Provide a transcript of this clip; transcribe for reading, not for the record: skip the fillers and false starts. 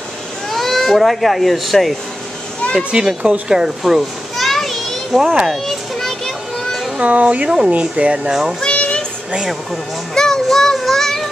What I got you is safe. It's even Coast Guard approved. Daddy. What? Please, can I get one? Oh, you don't need that now. Please? Later, we'll go to Walmart. No, one.